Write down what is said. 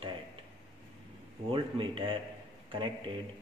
Voltmeter connected.